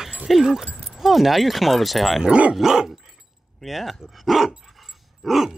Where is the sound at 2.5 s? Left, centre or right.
Centre.